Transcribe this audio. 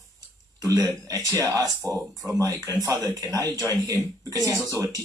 To learn. Actually, I asked from my grandfather, can I join him? Because he's also a teacher.